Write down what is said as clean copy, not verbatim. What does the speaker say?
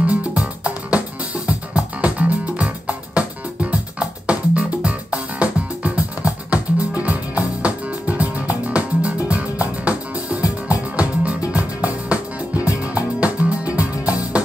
(no speech)